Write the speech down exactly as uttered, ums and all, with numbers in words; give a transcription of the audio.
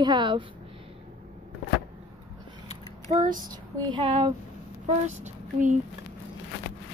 We have first we have first we.